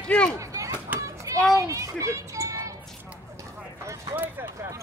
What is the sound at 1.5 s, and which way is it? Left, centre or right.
Music, right.